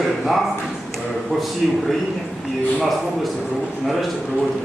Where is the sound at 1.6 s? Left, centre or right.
Centre.